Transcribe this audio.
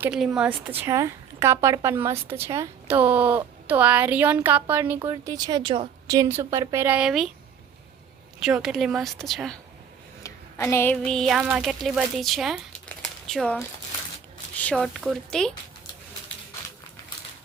કેટલી મસ્ત છે, કાપડ પણ મસ્ત છે. તો આ રિયોન કાપડની કુર્તી છે. જો, જીન્સ ઉપર પહેરાય એવી. જો, કેટલી મસ્ત છે. અને એવી આમાં કેટલી બધી છે. જો, શોર્ટ કુર્તી.